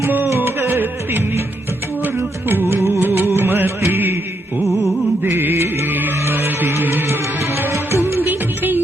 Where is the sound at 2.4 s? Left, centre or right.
Right.